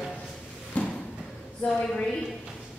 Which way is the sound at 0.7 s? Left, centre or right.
Left.